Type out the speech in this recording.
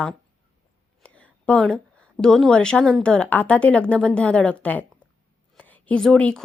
पण 2 वर्षानंतर आता ते लग्नबंधनात अडकतायत. ही जोडी.